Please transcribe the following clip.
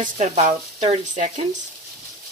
Just about 30 seconds.